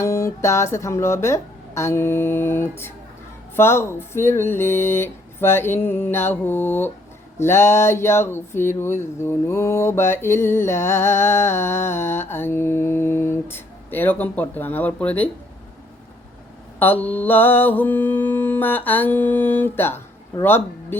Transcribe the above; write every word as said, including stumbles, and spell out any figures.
আংতা আছে, থামলে হবে আংত। ফাগফিরলি ফাইন্নাহু লা ইয়াগফিরু যুনুবা ইল্লা আনত। এরকম পড়তে হবে। আমি আবার পড়ে দিই। আল্লাহুম্মা আনতা রব্বি।